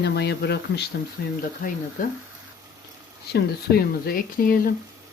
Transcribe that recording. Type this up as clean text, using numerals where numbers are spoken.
Kaynamaya bırakmıştım, suyum da kaynadı. Şimdi suyumuzu ekleyelim.